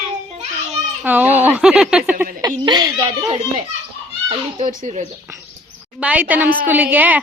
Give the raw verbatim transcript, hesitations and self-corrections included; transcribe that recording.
ಓ. ಇನ್ನೇ ಇದೆ, ಅದು ಕಡಿಮೆ ಅಲ್ಲಿ ತೋರಿಸಿರೋದು. ಬಾಯ್ತಾ ನಮ್ಮ ಸ್ಕೂಲಿಗೆ.